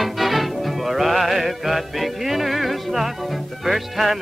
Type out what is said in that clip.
For I've got beginner's luck the first time.